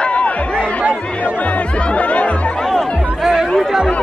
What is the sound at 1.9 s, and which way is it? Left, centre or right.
Music, left.